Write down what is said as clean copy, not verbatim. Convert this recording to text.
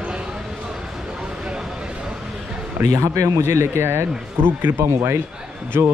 और यहाँ पे हम मुझे लेके आया है गुरु कृपा मोबाइल, जो।